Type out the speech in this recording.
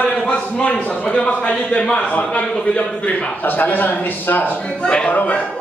Αποφάσεις μόνοι σας, όχι να μας καλείτε εμάς να βγάλουμε το παιδί από την τρύπα. Σας καλέσαμε εμείς εσάς. Προχωρούμε.